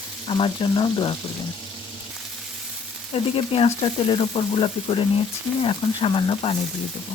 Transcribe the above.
আমার জন্য দোয়া করবেন। এদিকে পেঁয়াজটা তেলের ওপর গোলাপি করে নিয়েছি, এখন সামান্য পানি দিয়ে দেবো।